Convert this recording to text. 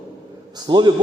В Слові.